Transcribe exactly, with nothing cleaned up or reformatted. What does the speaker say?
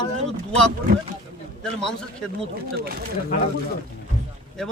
দোয়া করবেন যেন মানুষের খেদমত করতে পারে।